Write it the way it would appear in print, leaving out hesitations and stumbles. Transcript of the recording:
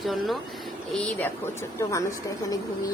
জন্য। এই দেখো ছোট্ট মানুষটা এখানে ঘুমিয়ে।